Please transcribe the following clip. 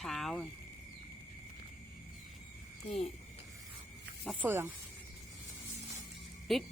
ช้า นี่ มะเฟือง ฤทธิ์